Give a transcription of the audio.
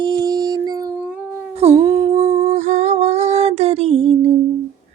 ಹೂವು ಹಾವಾದರೇನು?